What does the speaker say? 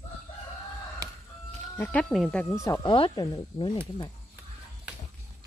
Cái cách này người ta cũng xào ớt rồi nữa này các bạn.